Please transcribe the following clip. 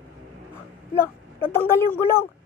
Lo, natanggal yung gulong.